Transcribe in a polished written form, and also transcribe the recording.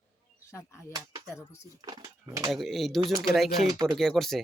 7 13 বছর। এই দুইজনকে রাইখেই পরকিয়া করছে।